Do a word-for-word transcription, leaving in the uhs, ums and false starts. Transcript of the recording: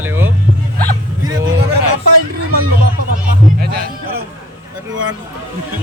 ও। Bappa entry মারলো, Bappa Bappa. Everyone.